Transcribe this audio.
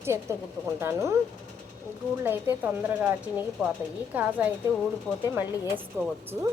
చేత్తో కుట్టుకుంటాను. గూళ్ళు అయితే తొందరగా చినిగిపోతాయి. కాజా అయితే ఊడిపోతే మళ్ళీ వేసుకోవచ్చు.